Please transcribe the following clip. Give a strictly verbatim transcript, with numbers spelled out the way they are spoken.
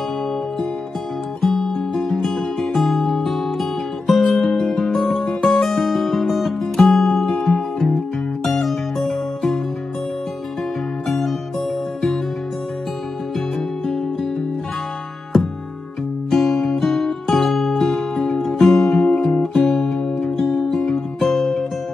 (no speech)